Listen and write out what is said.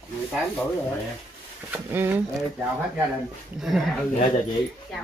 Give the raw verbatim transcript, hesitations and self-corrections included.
mười tám tuổi rồi. Ừ. Ê, chào hết gia đình. Dạ chào chị.